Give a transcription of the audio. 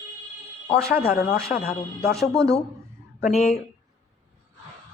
অসাধারণ, অসাধারণ। দর্শক বন্ধু, মানে।